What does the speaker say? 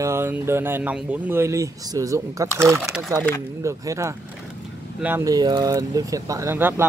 Đời này nòng 40 ly, sử dụng cắt thuê, cắt gia đình cũng được hết ha. Lam thì được hiện tại đang ráp lam.